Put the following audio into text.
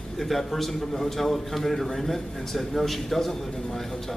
If that person from the hotel had come in at arraignment and said, no, she doesn't live in my hotel.